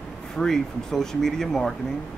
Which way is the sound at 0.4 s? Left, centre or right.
Centre.